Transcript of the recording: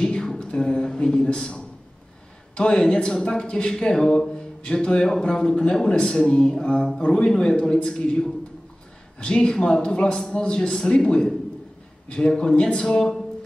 Hříchu, které lidi nesou. To je něco tak těžkého, že to je opravdu k neunesení a ruinuje to lidský život. Hřích má tu vlastnost, že slibuje, že jako něco